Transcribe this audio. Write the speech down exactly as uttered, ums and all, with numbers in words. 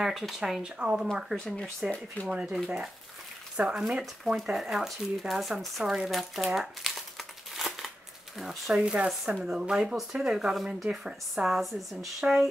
To change all the markers in your set if you want to do that. So I meant to point that out to you guys. I'm sorry about that. And I'll show you guys some of the labels too. They've got them in different sizes and shapes.